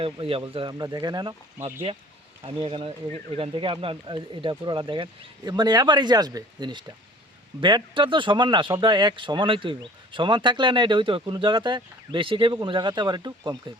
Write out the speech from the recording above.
ইয়া বলতে আমরা দেখেন না মাপ দিয়ে আমি এখান থেকে আপনার এটা পুরোটা দেখেন, মানে এভারেজে আসবে জিনিসটা। বেডটা তো সমান না, সবটা এক সমান হইতে হইব। সমান থাকলে না এটা হইতে হবে, কোনো জায়গাতে বেশি খাইব, কোনো জায়গাতে আবার একটু কম খাইব।